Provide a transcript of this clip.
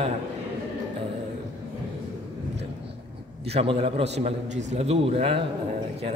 Diciamo della prossima legislatura, chiaramente.